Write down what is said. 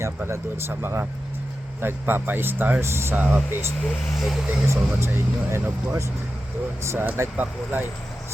Pala doon sa mga nagpapa-stars sa Facebook. Thank you, thank you so much sa inyo. And of course, doon sa nagpakulay.